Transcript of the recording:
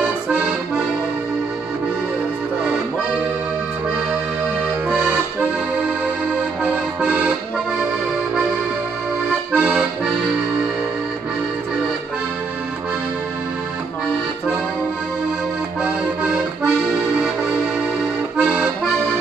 (no speech)